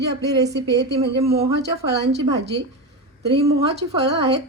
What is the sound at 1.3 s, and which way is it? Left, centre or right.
Speech, right.